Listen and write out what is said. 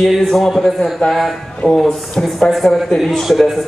E eles vão apresentar as principais características dessas.